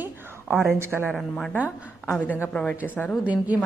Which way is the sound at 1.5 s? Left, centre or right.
Centre.